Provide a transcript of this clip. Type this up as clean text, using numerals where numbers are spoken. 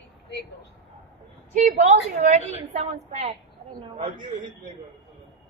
Lego. Two balls already in someone's bag. I don't know. I didn't hit Lego.